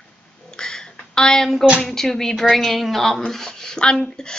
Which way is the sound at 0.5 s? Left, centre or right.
Centre.